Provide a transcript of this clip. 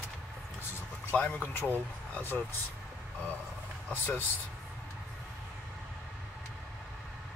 This is the climate control, hazards, assist.